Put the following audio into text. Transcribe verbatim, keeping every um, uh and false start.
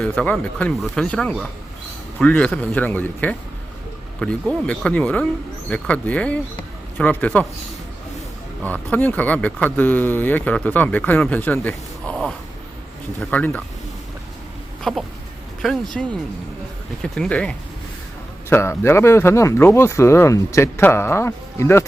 회사가 메카니멀로 변신하는 거야. 분리해서 변신한 거지, 이렇게. 그리고 메카니멀은 메카드에 결합돼서 어, 터닝카가 메카드에 결합돼서 메카니멀 변신한데 어, 진짜 헷갈린다. 팝업 변신 이렇게 된대. 자, 메가베에서는 로봇은 제타 인더스트리.